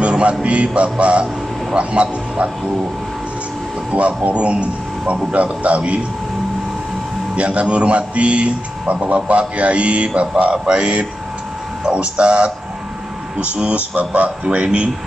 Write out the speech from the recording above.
Hormati Bapak Rahmat selaku Ketua Forum Pemuda Betawi. Yang kami hormati Bapak-bapak Kiai, Bapak Abaib, Pak Ustadz, khusus Bapak Juwaini.